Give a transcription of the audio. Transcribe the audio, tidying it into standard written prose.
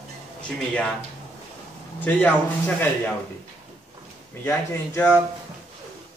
چی می‌گن؟ چه یهودی چه غیر یهودی. می‌گن که اینجا.